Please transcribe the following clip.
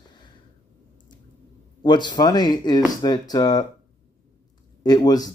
What's funny is that it was